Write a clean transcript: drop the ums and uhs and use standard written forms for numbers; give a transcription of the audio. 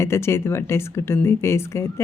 అయితే చేతి పట్టేసుకుంటుంది ఫేస్కి అయితే.